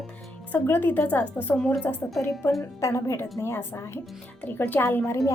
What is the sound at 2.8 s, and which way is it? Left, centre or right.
A woman's voice, left.